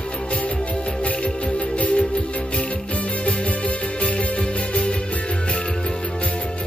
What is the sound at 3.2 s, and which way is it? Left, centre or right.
Music, left.